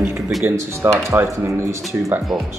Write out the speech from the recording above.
You can begin to start tightening these two back bolts.